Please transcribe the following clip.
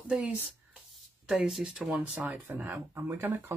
These daisies to one side for now, and we're going to